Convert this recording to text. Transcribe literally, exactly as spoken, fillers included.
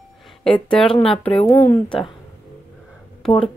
Eterna pregunta. ¿Por